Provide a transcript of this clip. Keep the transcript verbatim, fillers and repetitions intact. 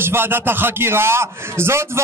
ועדת החקירה, זאת.